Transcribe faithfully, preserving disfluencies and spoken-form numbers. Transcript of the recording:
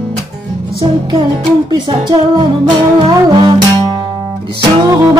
Sekalipun pisah celana malala, disuruh.